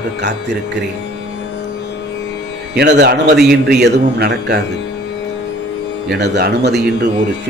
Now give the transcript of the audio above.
காத்திருக்கிறேன். எனது அனுமதியின்றி எதுவும் நடக்காது. எனது அனுமதியின்றி ஒரு